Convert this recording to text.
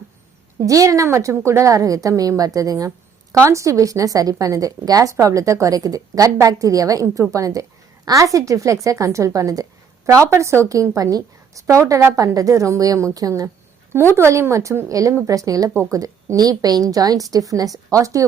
ஜீரணம் மற்றும் குடல் ஆரோக்கியத்தை மேம்படுத்துதுங்க. கான்ஸ்டிபேஷனை சரி பண்ணுது. கேஸ் ப்ராப்ளத்தை குறைக்குது. கட் பாக்டீரியாவை இம்ப்ரூவ் பண்ணுது. ஆசிட் ரிஃப்ளெக்ஸை கண்ட்ரோல் பண்ணுது. ப்ராப்பர் சோக்கிங் பண்ணி ஸ்ப்ரவுட்டடாக பண்ணுறது ரொம்பவே முக்கியங்க. மூட்டு வலி மற்றும் எலும்பு பிரச்சனைகளை போக்குது. Knee pain, joint stiffness, osteo.